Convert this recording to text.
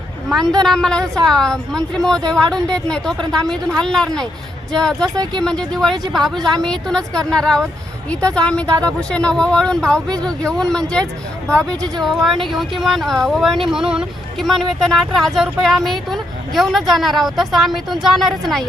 मानधन आम्हाला मंत्री महोदय वाढून देत नाही तोपर्यंत आम्ही इथून हलणार नाही. जसं की म्हणजे दिवाळीची भाऊबीज आम्ही इथूनच करणार आहोत. इथंच आम्ही दादा भुसेंना ओवाळून भाऊबीज घेऊन, म्हणजेच भाऊबीजीची ओवाळणी घेऊन किमान ओवाळणी म्हणून किमान वेतन 18,000 रुपये आम्ही इथून घेऊनच जाणार आहोत. तसं आम्ही इथून जाणारच नाही.